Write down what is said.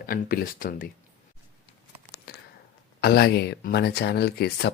అని పిలుస్తుంది. అలాగే మన ఛానల్కి.